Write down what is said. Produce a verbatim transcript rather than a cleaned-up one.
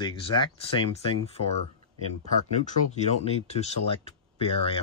The exact same thing for in park neutral. You don't need to select B R A